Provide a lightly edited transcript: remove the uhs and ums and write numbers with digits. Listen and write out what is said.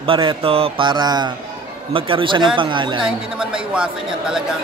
Barretto para magkaroon siya ng pangalan? Una, hindi naman maiwasan yan. Talagang